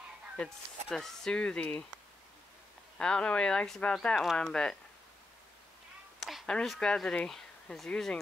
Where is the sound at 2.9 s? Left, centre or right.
Centre.